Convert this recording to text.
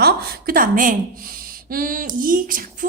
그 다음에 이 작품.